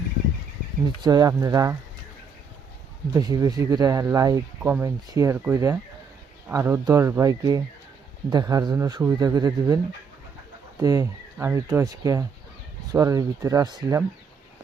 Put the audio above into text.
নিশ্চয় আপনারা বেশি বেশি করে like, comment, share করে আরও 10 ভাইকে দেখার জন্য সুবিধা করে দিবেন। তে আমি তো আজকে চরের ভিতরে আসছিলাম।